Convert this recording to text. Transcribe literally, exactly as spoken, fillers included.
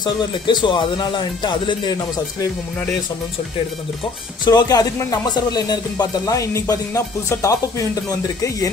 சர்வரில் இருக்குது. ஸோ அதனால வந்துட்டு அதுலேருந்து நம்ம சப்ஸ்கிரைபுக்கு முன்னாடியே சொல்லணும்னு சொல்லிட்டு எடுத்துட்டு வந்திருக்கோம். ஸோ ஓகே, அதுக்கு முன்னாடி நம்ம சர்வரில் என்ன இருக்குன்னு பார்த்தோம்னா, இன்னைக்கு பார்த்தீங்கன்னா புதுசாக top up event வந்திருக்கு.